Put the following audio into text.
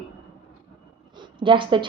जास्त.